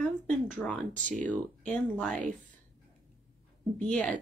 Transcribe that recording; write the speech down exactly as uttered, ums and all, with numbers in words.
Have been drawn to in life, be it at